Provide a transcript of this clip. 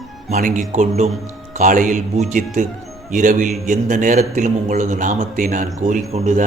வணங்கிக் கொண்டும் காலையில் பூஜித்து இரவில் எந்த நேரத்திலும் உங்களது நாமத்தை நான் கூறிக்கொண்டுதான்.